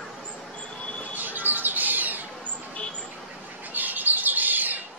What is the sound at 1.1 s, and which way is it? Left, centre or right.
Bird, right.